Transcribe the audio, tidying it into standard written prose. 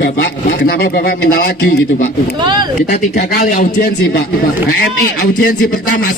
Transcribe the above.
Bapak, kenapa Bapak minta lagi gitu, Pak? Kita 3 kali audiensi, Pak. HMI audiensi pertama.